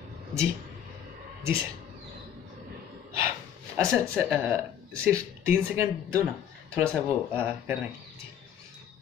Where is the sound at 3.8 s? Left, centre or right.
Centre.